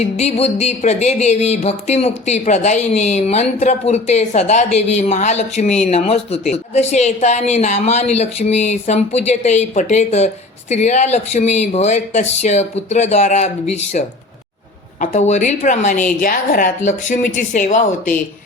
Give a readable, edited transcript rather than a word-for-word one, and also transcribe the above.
सिद्धिबुद्धी प्रदे देवी भक्तिमुक्ती प्रदायिनी मंत्रपूर्ते सदा देवी महालक्ष्मी नमोस्तुते. द्वादश एतानि नामानि लक्ष्मी संपूज्यते पठेत स्त्रिया लक्ष्मी भवेत्तस्य पुत्रद्वारा भविष्य. आता वरील प्रमाणे ज्या घरात लक्ष्मीची सेवा होते.